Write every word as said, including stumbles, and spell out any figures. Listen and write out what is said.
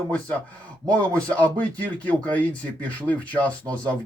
Молимося, молимося, аби тільки українці пішли вчасно з.